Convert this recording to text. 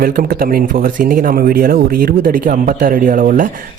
Welcome to Tamil Infovores. இன்றைக்கி நம்ம வீடியோவில் ஒரு 20 அடிக்கு 56 அடி அளவுள்ள